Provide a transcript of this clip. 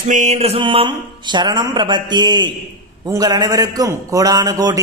லட்சுமீ நிருசிம்மம் சரணம் பிரபத்யே. உங்கள் அனைவருக்கும் கோடானு கோடி.